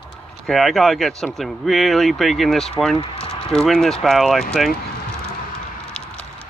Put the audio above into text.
Okay, I gotta get something really big in this one to win this battle, I think.